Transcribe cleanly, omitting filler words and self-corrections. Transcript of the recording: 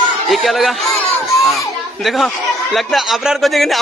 ये क्या लगा? हाँ, देखो लगता है अबरार को जगह।